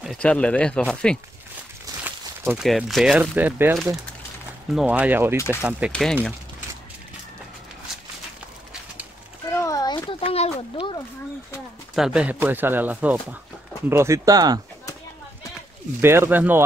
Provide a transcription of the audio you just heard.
Echarle de esos así. Porque verde, verde no hay ahorita, están pequeños. Pero estos están algo duros. Tal vez se puede echarle a la sopa. Rosita, verdes no.